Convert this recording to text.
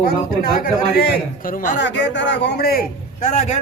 બાપુ, આગળ વધે. તારા ઘેર, તારા ગોમડે, તારા ઘેર.